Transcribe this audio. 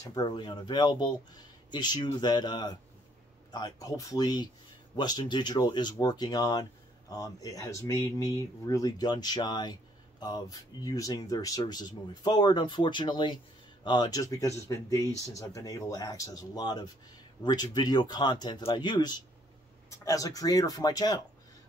Temporarily unavailable issue that hopefully Western Digital is working on. It has made me really gun shy of using their services moving forward, unfortunately, just because it's been days since I've been able to access a lot of rich video content that I use as a creator for my channel.